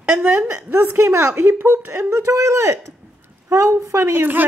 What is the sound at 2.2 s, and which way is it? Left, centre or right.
A man's voice, right.